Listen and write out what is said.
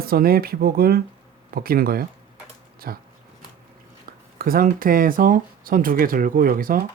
선의 피복을 벗기는 거예요. 자, 그 상태에서 선 두 개 들고 여기서.